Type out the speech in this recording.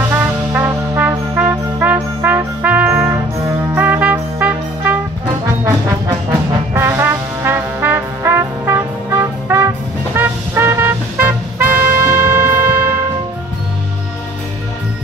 (no speech)